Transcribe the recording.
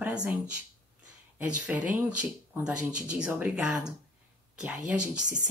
Presente. É diferente quando a gente diz obrigado, que aí a gente se